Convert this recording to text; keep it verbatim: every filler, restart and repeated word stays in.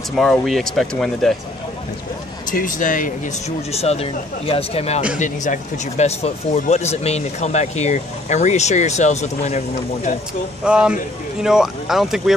Tomorrow we expect to win the day. Tuesday against Georgia Southern, you guys came out and didn't exactly put your best foot forward. What does it mean to come back here and reassure yourselves with the win over the number one team? Um, you know, I don't think we